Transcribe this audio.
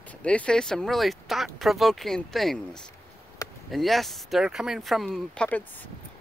They say some really thought-provoking things. And yes, they're coming from puppets.